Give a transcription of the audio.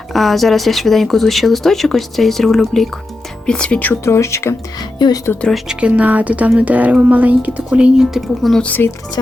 А зараз я швиденько тут ще листочок ось цей зроблю блік, підсвічу трошечки. І ось тут трошечки додам на дерево маленьку таку лінію, типу воно світлиться.